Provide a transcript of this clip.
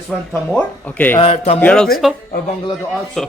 One Tamor. Okay. Tamor. You are also? Bangladesh also.